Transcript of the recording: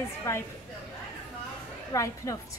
Is ripe enough to